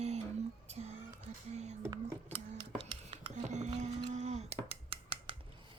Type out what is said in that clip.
약 먹자, 바다야 약 먹자, 바다야.